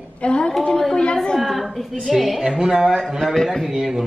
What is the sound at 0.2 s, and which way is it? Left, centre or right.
Speech, left.